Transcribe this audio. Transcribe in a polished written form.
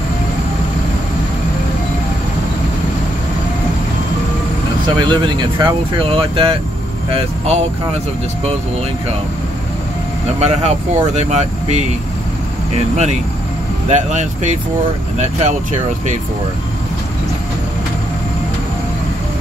Now, somebody living in a travel trailer like that has all kinds of disposable income. No matter how poor they might be in money, that land's paid for and that travel trailer is paid for.